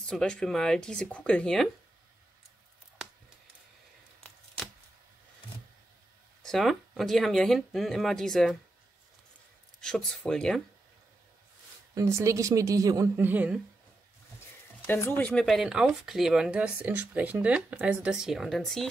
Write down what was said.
Zum Beispiel mal diese Kugel hier. So, und die haben ja hinten immer diese Schutzfolie. Und jetzt lege ich mir die hier unten hin. Dann suche ich mir bei den Aufklebern das entsprechende, also das hier. Und dann ziehe